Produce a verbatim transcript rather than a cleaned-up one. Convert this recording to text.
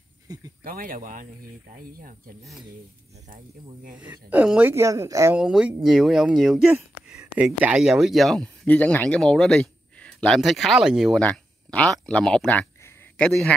Có mấy đầu bò này thì tại vì sao sình nó hơi nhiều, là tại vì cái mương ngang nó sình. Không biết chứ, em không biết nhiều hay không nhiều chứ. Hiện tại giờ biết gì không? Như chẳng hạn cái mô đó đi là em thấy khá là nhiều rồi nè. Đó là một nè. Cái thứ hai.